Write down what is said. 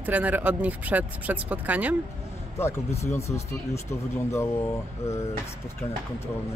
Trener od nich przed spotkaniem? Tak, obiecująco już to wyglądało w spotkaniach kontrolnych.